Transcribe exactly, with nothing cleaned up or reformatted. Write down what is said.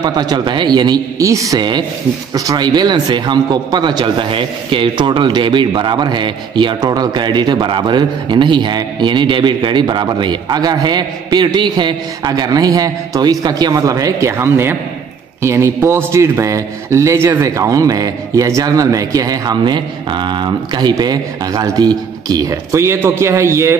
पता चलता है, यानी इससे ट्राई बैलेंस से हमको पता चलता है कि टोटल डेबिट बराबर है या टोटल क्रेडिट बराबर नहीं है, यानी डेबिट क्रेडिट बराबर नहीं है। अगर है फिर ठीक है, अगर नहीं है तो इसका क्या मतलब है कि हमने यानी पोस्टेड में, लेजर्स अकाउंट में या जर्नल में क्या है, हमने आ, कहीं पे गलती की है। तो ये तो क्या है, ये।